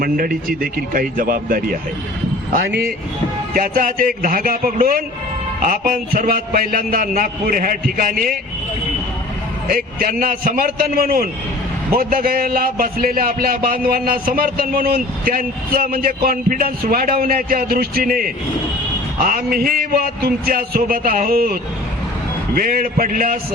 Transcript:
मंडळीची देखील काही जबाबदारी आहे आणि त्याचाच एक धागा पकडून आपण सर्वात पहिल्यांदा नागपूर ह्या ठिकाणी एक त्यांना समर्थन म्हणून, बौद्धगयेला बसलेल्या आपल्या बांधवांना समर्थन म्हणून, त्यांचं म्हणजे कॉन्फिडन्स वाढवण्याच्या दृष्टीने आम्ही व तुमच्या सोबत आहोत, वेळ पडल्यास.